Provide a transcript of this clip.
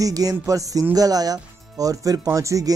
गेंद पर सिंगल आया और फिर पांचवी गेंद।